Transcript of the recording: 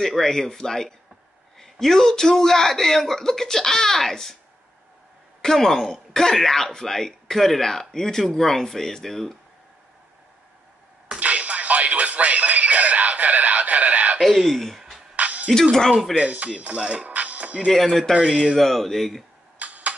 Right here, Flight. You too goddamn look at your eyes. Come on. Cut it out, Flight. Cut it out. You too grown for this, dude. All you do is rain. Cut it out, cut it out, cut it out. Hey. You too grown for that shit, Flight. You dead under 30 years old, nigga.